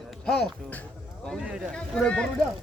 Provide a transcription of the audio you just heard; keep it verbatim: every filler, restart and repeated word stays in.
হ্যাঁ, বড়টা।